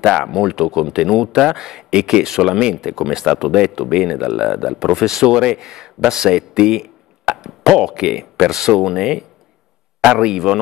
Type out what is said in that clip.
Molto contenuta e che solamente, come è stato detto bene dal professore Bassetti, poche persone arrivano.